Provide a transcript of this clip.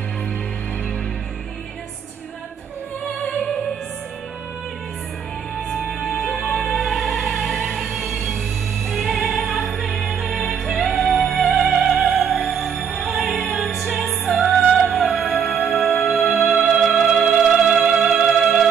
Lead us to a place.